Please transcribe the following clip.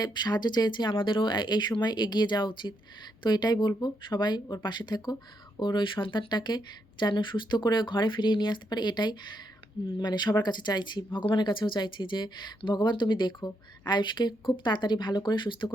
সাহায্য চেয়েছে, আমাদেরও এই সময় এগিয়ে যাওয়া উচিত। তো এটাই বলবো, সবাই ওর পাশে থেকো, ওর ওই সন্তানটাকে যেন সুস্থ করে ঘরে ফিরিয়ে নিয়ে আসতে পারে, এটাই মানে সবার কাছে চাইছি, ভগবানের কাছেও চাইছি যে ভগবান তুমি দেখো আয়ুষকে খুব তাড়াতাড়ি ভালো করে সুস্থ।